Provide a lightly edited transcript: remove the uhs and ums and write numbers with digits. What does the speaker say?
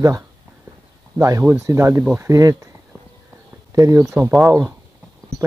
Da rua de cidade de Bofete, interior de São Paulo.